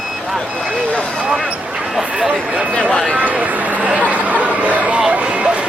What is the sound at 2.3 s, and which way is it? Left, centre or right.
Speech, right.